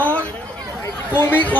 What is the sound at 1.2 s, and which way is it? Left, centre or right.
Speech, left.